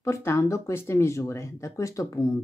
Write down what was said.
portando queste misure da questo punto.